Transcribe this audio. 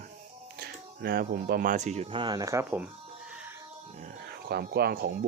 นะผมประมาณ 4.5 นะครับผม ความกว้างของ